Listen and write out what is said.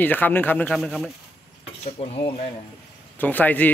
นี่จะคำหนึ่ง คำหนึ่ง คำหนึ่ง คำหนึ่ง สกลโฮมได้เนี่ย สงสัยสิ